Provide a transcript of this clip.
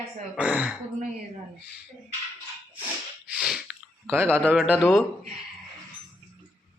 असं पूर्ण हे झालं. काय खाता बेटा तू?